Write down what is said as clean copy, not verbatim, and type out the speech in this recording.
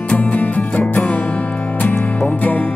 Boom, boom, boom, boom.